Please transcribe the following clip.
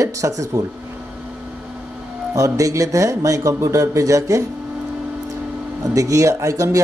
Successful. और देख लेते हैं my computer पे जाके, देखिए आइकन भी।